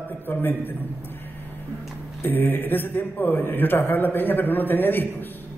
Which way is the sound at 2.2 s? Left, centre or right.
Left.